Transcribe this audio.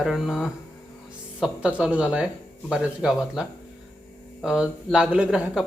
कारण सप्ताह चालू झाला आहे बऱ्याच गावातला. लागलं ग्राहक.